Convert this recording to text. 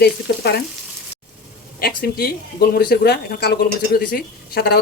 Skip করতে পারেন। 1 চিমটি গোলমরিচের গুঁড়া, এখন কালো গোলমরিচের গুঁড়া দিছি, সাদাটাও।